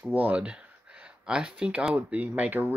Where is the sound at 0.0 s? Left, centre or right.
Centre.